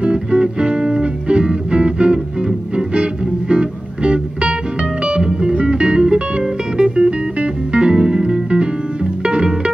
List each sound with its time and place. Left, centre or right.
0.0 s music: right